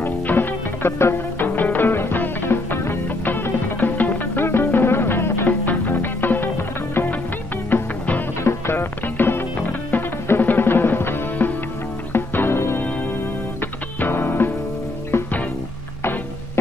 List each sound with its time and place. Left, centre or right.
0.0 s music: left
7.7 s music: left
13.9 s music: left